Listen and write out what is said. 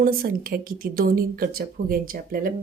संख्या किती दोन्हीकडच्या फुग्यांची आपल्याला.